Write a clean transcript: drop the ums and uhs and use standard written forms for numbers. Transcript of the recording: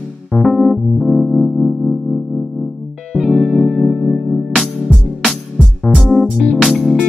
(no speech)